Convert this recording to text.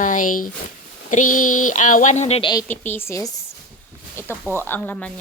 Ay 180 pieces. Ito po ang laman niya.